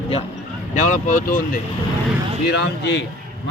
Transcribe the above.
Develop అవుతూ ఉంది. శ్రీరామ్జీ.